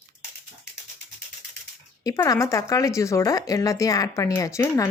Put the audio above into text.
இப்போ நம்ம தக்காளி ஜூஸோட எல்லாத்தையும் ஆட் பண்ணியாச்சு.